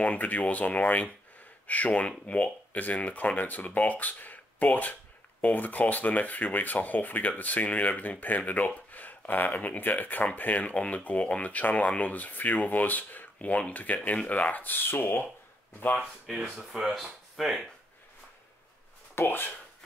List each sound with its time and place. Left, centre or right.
0.0 s speech: left
16.3 s speech: centre
19.1 s speech: left